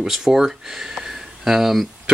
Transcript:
It was for. Took